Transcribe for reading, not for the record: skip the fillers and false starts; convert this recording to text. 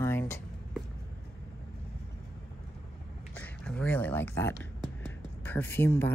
I really like that perfume bottle.